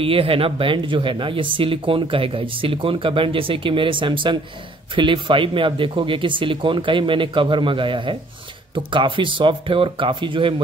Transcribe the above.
ये है ना बैंड जो है ना, ये सिलिकॉन का है गाइस, सिलिकॉन का बैंड। जैसे कि मेरे सैमसंग फ्लिप 5 में आप देखोगे कि सिलिकॉन का ही मैंने कवर मंगाया है, तो काफ़ी सॉफ्ट है और काफ़ी जो है।